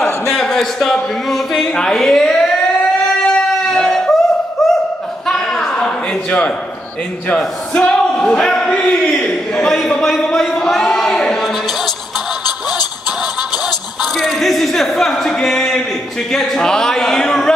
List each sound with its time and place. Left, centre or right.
0.3 s speech: centre
3.3 s dog: centre
4.6 s a sound: centre
7.2 s a man's voice: centre
9.7 s speech: centre
14.1 s speech: centre